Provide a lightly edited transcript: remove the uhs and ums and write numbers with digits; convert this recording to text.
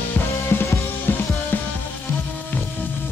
(no speech)